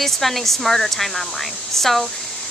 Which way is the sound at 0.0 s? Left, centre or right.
Centre.